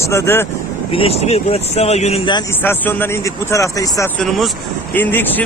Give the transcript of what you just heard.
Başladı. Güneşli bir Bratislava gününden istasyondan indik. Bu tarafta istasyonumuz. İndik.